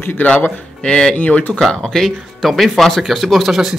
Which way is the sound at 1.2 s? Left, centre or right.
Left.